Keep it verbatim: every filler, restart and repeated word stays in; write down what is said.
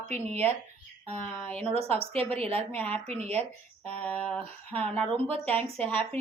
Happy new year. என்னோடய subscriber எல்லாருக்குமே happy new year. நான் ரொம்ப thanks. Happy.